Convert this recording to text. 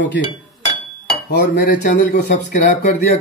की। और मेरे चैनल को सब्सक्राइब कर दिया।